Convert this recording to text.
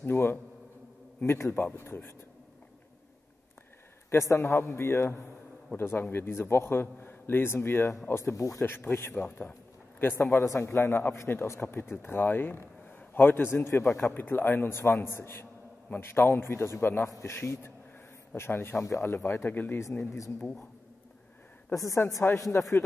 Nur mittelbar betrifft. Gestern haben wir, oder sagen wir diese Woche, lesen wir aus dem Buch der Sprichwörter. Gestern war das ein kleiner Abschnitt aus Kapitel 3. Heute sind wir bei Kapitel 21. Man staunt, wie das über Nacht geschieht. Wahrscheinlich haben wir alle weitergelesen in diesem Buch. Das ist ein Zeichen dafür,